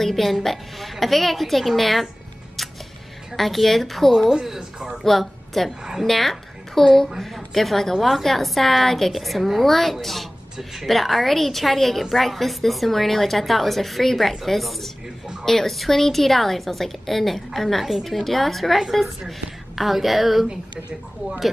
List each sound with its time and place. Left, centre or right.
0.0 s a woman's voice: centre
3.3 s a woman's voice: centre
4.6 s speech: right
5.2 s a woman's voice: centre
10.0 s a sound: centre
10.9 s a woman's voice: centre